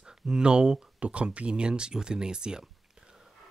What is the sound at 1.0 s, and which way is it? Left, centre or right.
Speech, right.